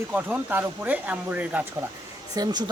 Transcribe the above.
Cotton, তার উপরে embroidery কাজ করা, সেম সুতা।